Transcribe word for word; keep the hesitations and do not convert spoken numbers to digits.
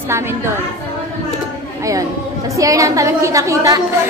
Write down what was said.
Namin doon. Ayun. Sa C R na tayo kita-kita.